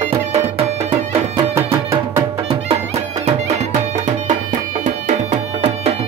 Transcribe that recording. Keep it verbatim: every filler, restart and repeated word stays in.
(no speech)